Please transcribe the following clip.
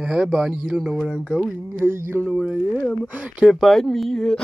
Hey, Bonnie, you don't know where I'm going. Hey, you don't know where I am. Can't find me.